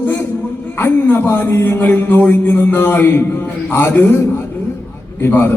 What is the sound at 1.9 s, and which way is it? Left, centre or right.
Music, left.